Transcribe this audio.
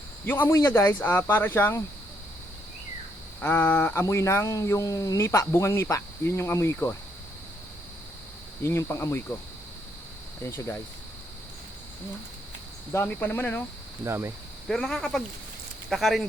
Yung amoy niya guys, para siyang amoy ng yung nipa, bungang nipa. Yun yung amoy ko. Yun yung pang-amoy ko. Ayan siya guys. Ano? Dami pa naman ano. Ang dami. Pero nakakapagtaka rin.